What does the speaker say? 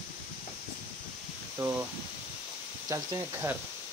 तो चलते हैं घर।